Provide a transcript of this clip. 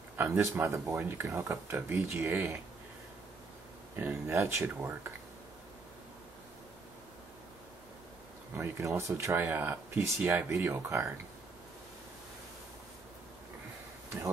On this motherboard, you can hook up the VGA, and that should work. Or you can also try a PCI video card.